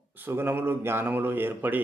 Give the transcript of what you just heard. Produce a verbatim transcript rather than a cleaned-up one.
సుగుణములు జ్ఞానములు ఏర్పడి.